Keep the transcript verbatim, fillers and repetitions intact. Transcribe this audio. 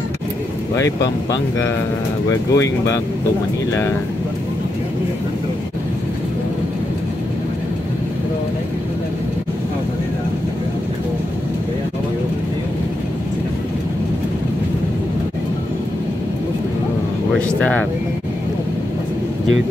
Bye Pampanga. We're going back to Manila. Oh, Manila. Oh, we're stopped due.